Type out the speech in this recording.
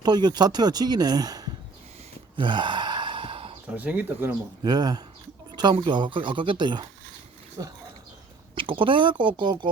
또 이거 자태가 지기네. 야, 잘생겼다 그놈은. 예. 차 먹기 아깝겠다, 요. 꼬꼬대, 꼬꼬꼬.